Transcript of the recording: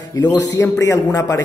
Y luego siempre hay alguna pareja.